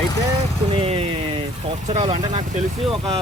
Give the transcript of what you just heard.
అయితే కొన్ని సంవత్సరాలు అంటే నాకు తెలిసి ఒక